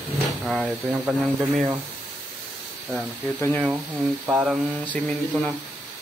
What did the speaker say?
Ito yung kanyang dumi oh. Ayan, nakita nyo oh, yung parang simento na.